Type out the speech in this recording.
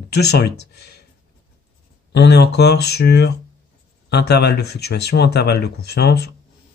208. On est encore sur intervalle de fluctuation, intervalle de confiance.